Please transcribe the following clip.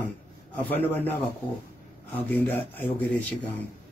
Afaana banne abakooba agenda ayogera ekigambo.